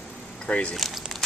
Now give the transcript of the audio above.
Crazy.